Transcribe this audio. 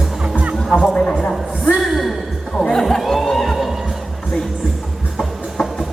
เอาพอไปไหนล่ะ โอ้โห สิ